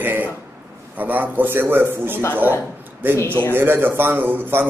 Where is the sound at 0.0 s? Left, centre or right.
Right.